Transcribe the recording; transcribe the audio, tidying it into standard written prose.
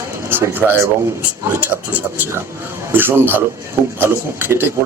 শুভ্রা এবং স্কুলের ছাত্রছাত্রীরা ভীষণ ভালো, খুব ভালো, খুব খেটে।